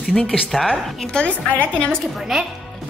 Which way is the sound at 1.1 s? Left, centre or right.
Left.